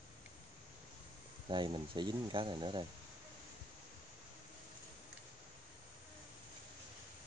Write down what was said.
Đây mình sẽ dính cá này nữa đây.